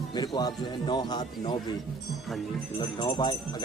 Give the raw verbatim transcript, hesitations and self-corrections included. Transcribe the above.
मेरे को आप जो है नौ हाथ नौ फीट, हाँ जी, मतलब नौ बाय।